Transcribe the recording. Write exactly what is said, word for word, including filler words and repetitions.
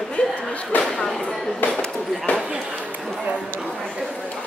حبيبتي مشكورة. بالعافية.